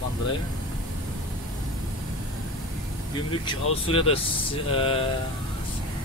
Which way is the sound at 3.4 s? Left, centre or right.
Centre.